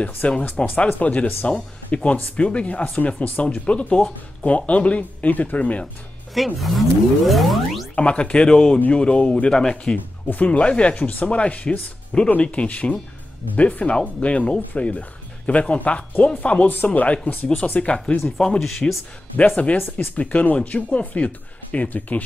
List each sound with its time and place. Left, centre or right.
0.0 s speech: left
6.3 s music: centre
7.9 s speech: left
8.7 s speech: left; by 9.9 s centre
9.9 s speech: left
16.6 s speech: left
18.6 s music: centre
19.3 s speech: left